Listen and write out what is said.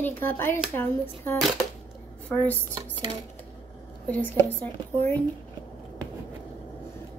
Cup. I just found this cup first, so we're just gonna start pouring.